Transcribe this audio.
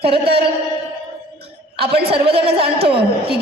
खरं तर आपण सर्वजण जाणतो की.